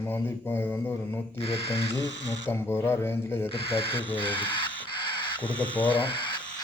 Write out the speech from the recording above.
நம்ம வந்து இப்போ இது வந்து ஒரு 125 150 ரூபா ரேஞ்சில் எதிர்பார்த்து கொடுக்க போகிறோம்.